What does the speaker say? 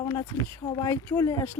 কেমন আছেন সবাই? চলে আসলাম।